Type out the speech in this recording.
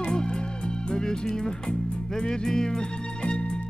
Nevěřím, nevěřím.